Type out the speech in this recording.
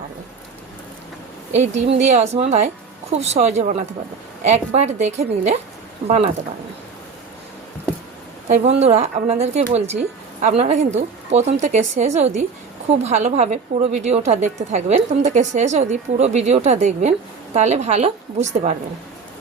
এই ডিম দিয়ে রসমালাই খুব সহজে বানাতে পারবেন, একবার দেখে নিলে বানাতে পারবেন। তাই বন্ধুরা, আপনাদেরকে বলছি, আপনারা কিন্তু প্রথম থেকে শেষ অবধি খুব ভালোভাবে পুরো ভিডিওটা দেখতে থাকবেন। প্রথম থেকে শেষ অবধি পুরো ভিডিওটা দেখবেন, তাহলে ভালো বুঝতে পারবেন।